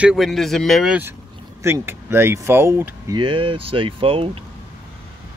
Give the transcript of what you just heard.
Windows and mirrors, think they fold. Yes, they fold.